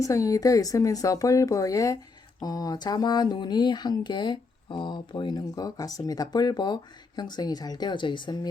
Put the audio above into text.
형성이 되어 있으면서 bulb에 자마눈이 한 개 보이는 것 같습니다. Bulb 형성이 잘 되어져 있습니다.